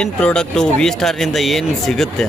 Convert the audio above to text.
ಏನು product V ಸ್ಟಾರ್ನಿಂದ ಏನು ಸಿಗುತ್ತೆ?